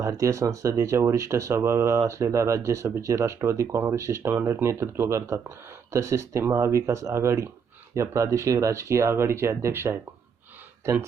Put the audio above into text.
भारतीय संसदेच्या वरिष्ठ सभागृह असलेल्या राज्यसभेचे राष्ट्रवादी काँग्रेस शिष्टमंडळाचे नेतृत्व करतात. तसेच ते महाविकास आघाडी या प्रादेशिक राजकीय आघाडीचे अध्यक्ष आहेत. त्यांचा.